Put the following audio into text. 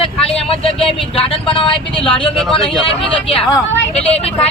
ખાલી એમ જ જગ્યા આપી, ગાર્ડન બનાવવા આપી હતી, લારીઓ મેકવા નહીં આપી જગ્યા. એટલે એ બી ખાલી.